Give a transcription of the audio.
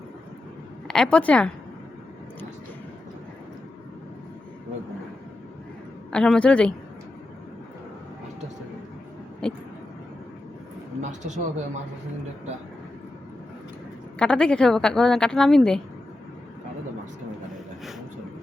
এই পচা। আর আমরা চলে যাই। মাছটা সহ মাছ আছে কিন্তু একটা। কাটা দেখে খাবো, কাটা নামিন দে। কাটা তো মাছ কেমন কাটা এটা সমস্যা নেই।